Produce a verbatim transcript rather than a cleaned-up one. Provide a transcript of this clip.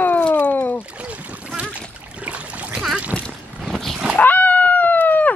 Ah!